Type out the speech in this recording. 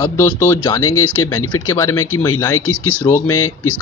अब दोस्तों जानेंगे इसके बेनिफिट के बारे में कि महिलाएं किस किस रोग में इसका।